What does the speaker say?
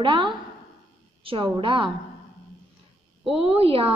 चौड़ा। ओ या।